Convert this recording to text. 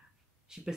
Și pe